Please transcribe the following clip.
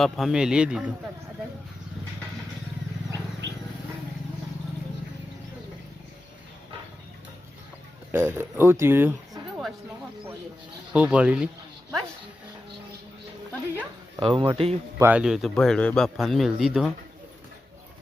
બાફા મેલી દીધો. એવું થયું? હું ભળેલી. બસ. હવે મટી ગયું. પાલ્યો તો ભેડો એ બાફાને મેલ દીધો.